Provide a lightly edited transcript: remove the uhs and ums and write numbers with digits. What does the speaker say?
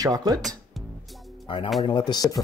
Chocolate. All right, now we're gonna let this sit for